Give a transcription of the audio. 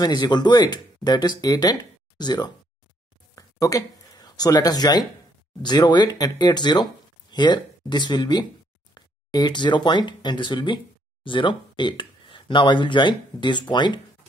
Is equal to 8, that is 8 and 0. Okay, so let us join 0 8 and 8 0. Here this will be 8 0 point and this will be 0 8. Now I will join this point.